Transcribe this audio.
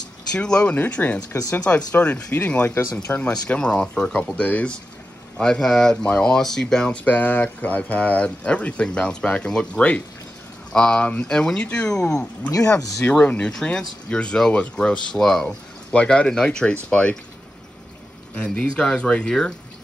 Too low nutrients, because since I've started feeding like this and turned my skimmer off for a couple days, I've had my Aussie bounce back. I've had everything bounce back and look great. And when you have zero nutrients, your zoas grow slow. Like I had a nitrate spike, and these guys right here,